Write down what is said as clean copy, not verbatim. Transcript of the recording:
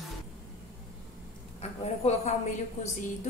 Agora eu vou colocar o milho cozido.